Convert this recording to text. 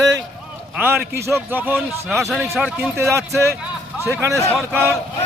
আর কৃষক যখন রাসায়নিক সার কিনতে যাচ্ছে, সেখানে সরকার